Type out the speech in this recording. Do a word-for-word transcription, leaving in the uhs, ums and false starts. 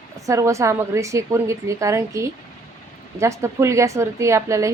सर्व सामग्री शेकून घेतली, कारण की जास्त फुल गॅसवरती आपल्याला.